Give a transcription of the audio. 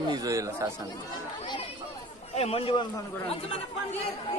જોયેલા સાસણ. એ મંજુબાને ફોન કરો.